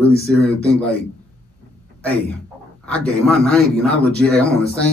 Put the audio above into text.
Really sit here and think like, hey, I gave my 90 and I legit, hey, I'm on the same.